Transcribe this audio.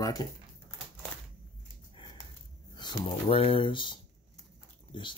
Rocket. Some more rares. This